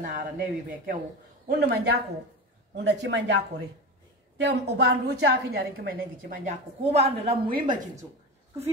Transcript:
Nara newi be kewu. Und manjaku, unda ci manjaku ri. Te ubandu ucak ñari këmene ngi ci manjaku. Ku uband la muwimba cinsu.